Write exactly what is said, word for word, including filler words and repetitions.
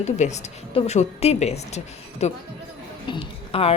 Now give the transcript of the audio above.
Best, তো সত্যিই best. তো আর।